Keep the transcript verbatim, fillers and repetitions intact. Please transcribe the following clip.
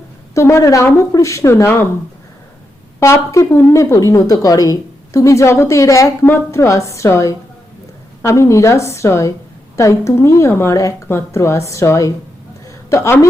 তোমার রামকৃষ্ণ নাম পাপকে পুণ্যে পরিণত করে। তুমি জগতের একমাত্র আশ্রয়, আমি নিরাশ্রয়, তাই তুমিই আমার একমাত্র আশ্রয়। তো আমি।